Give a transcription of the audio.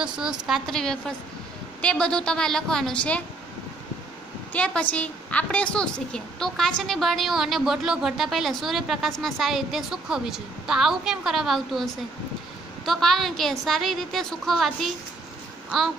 Sauce, કાતરી wafers, તે બધું તમારે લખવાનું છે. ત્યાર પછી આપણે શું શીખ્યા? તો કાચની બરણીઓ અને બોટલો ભરતા પહેલાં સૂર્યપ્રકાશમાં સારી રીતે સૂકવવી જોઈએ. તો આવું કેમ કરવામાં આવતું હશે? તો કારણ કે સારી રીતે સૂકવવાથી.